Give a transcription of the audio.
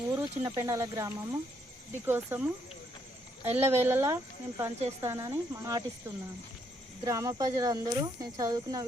ఊరు చిన్నపెండ్యాల గ్రామము. కోసము ఎల్లవేళలా నేను పనిచేస్తానని మాటిస్తున్నాను. గ్రామ ప్రజలందరూ నేను చదువుకున్న.